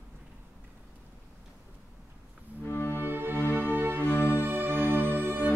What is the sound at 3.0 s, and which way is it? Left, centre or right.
Music, right.